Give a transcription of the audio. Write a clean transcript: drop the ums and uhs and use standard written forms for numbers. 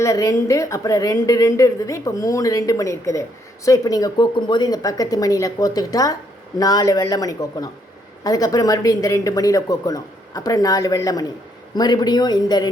2, அப்புறம் 2 2 இருந்தது, இப்போ 3 2 மணி இருக்குது. ஸோ இப்போ நீங்கள் கோக்கும்போது இந்த பக்கத்து மணியில் கோத்துக்கிட்டால் 4 வெள்ளை மணி கோக்கணும். அதுக்கப்புறம் மறுபடியும் இந்த 2 மணியில் கோக்கணும், அப்புறம் 4 வெள்ளை மணி, மறுபடியும் இந்த